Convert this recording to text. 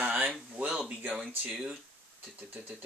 Time we'll be going to.